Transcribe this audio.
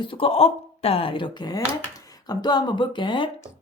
수가 없다. 이렇게. 그럼 또 한번 볼게.